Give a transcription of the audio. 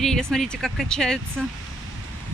Деревья, смотрите, как качаются.